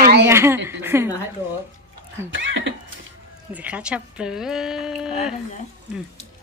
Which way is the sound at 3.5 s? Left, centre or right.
Centre.